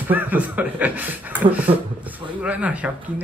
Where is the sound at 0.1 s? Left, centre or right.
Centre.